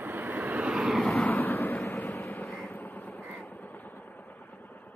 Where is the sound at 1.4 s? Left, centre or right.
Left.